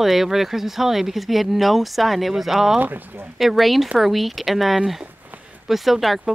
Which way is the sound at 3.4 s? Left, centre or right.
Centre.